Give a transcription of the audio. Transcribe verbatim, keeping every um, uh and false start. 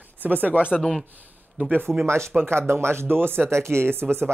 Se você gosta de um, de um perfume mais pancadão, mais doce até que esse, você vai